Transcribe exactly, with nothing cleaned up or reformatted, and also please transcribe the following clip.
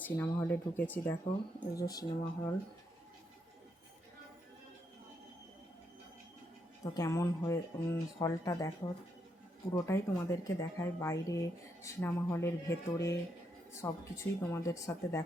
Cinema হলে ঢুকেছি, দেখো এই যে সিনেমা হল। তো কেমন হয়ে হলটা দেখো, পুরোটাই তোমাদেরকে দেখায়, বাইরে সিনেমা হলের ভেতরে সব কিছুই তোমাদের সাথে দেখ।